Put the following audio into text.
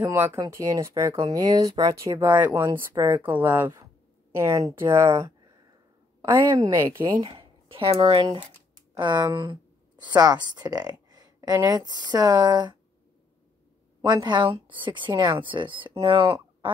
And welcome to Unispherical Muse, brought to you by One Spherical Love. And I am making tamarind sauce today. And it's 1 pound, 16 ounces. Now,